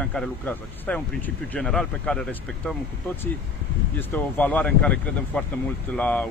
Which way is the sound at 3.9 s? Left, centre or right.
Centre.